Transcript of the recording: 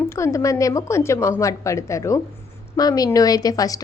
కొంతమంది ఏమో కొంచెం మొహమాట పడతారు. మా మిన్ను అయితే ఫస్ట్.